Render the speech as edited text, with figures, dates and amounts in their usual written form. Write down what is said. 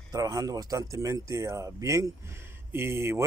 Trabajando bastante bien. Y bueno.